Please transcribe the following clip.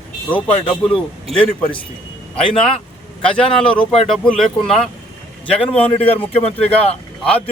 రూపాయి డబ్బులు లేని పరిస్థితి. అయినా ఖజానాలో రూపాయి డబ్బులు లేకున్నా జగన్మోహన్ రెడ్డి గారు ముఖ్యమంత్రిగా ఆర్థిక